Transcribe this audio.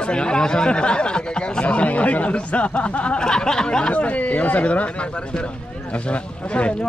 Ingaw sa bito na. Asa na? Sige.